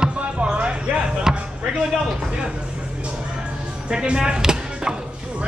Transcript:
5 bar, right? Yeah, regular doubles, yeah. Take a match, regular doubles.